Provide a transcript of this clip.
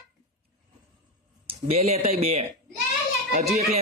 બે લેતા, બે હજુ એક.